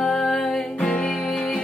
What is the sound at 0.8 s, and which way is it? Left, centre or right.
Music, left.